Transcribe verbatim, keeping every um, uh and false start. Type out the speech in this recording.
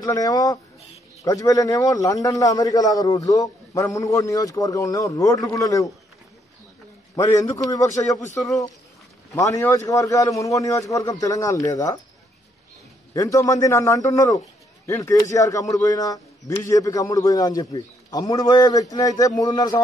ఇట్లనేమో గజ్వేల్లోనేమో లండన్లో అమెరికా లాగా రోడ్లు, మన మునుగోడు నియోజకవర్గంలో రోడ్లు కూడా లేవు. మరి ఎందుకు వివక్ష చూపిస్తుర్రు? మా నియోజకవర్గాలు మునుగోడు నియోజకవర్గం తెలంగాణ లేదా? ఎంతో మంది నన్ను అంటున్నారు, నేను కేసీఆర్కి అమ్ముడు పోయినా బీజేపీకి అమ్ముడు పోయినా అని చెప్పి. అమ్ముడు పోయే వ్యక్తిని అయితే మూడున్నర సంవత్సరాలు.